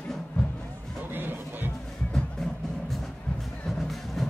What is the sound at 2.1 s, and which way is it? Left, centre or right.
Music, centre.